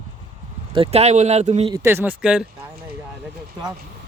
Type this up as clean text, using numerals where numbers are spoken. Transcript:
तर काय बोलणार तुम्ही इथेच मस्कर? काय नाही.